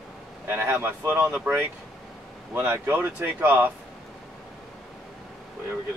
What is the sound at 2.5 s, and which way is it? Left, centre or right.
Speech, right.